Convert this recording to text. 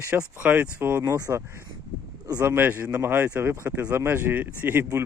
Зараз пхають свого носа за межі, намагаються випхати за межі цієї бульбашки.